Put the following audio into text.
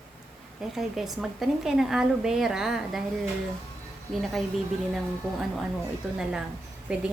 Kaya kayo guys, magtanim kayo ng aloe vera dahil hindi na kayo bibili ng kung ano-ano. Ito na lang. Pwede.